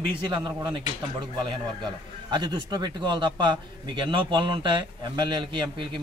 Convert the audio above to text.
బీసీలు అందరూ కూడా నెగ్గిస్తాం, బడుగు బలహీన వర్గాలు. అది దృష్టిలో పెట్టుకోవాలి తప్ప మీకు ఎన్నో పనులు ఉంటాయి ఎమ్మెల్యేలకి ఎంపీలకి.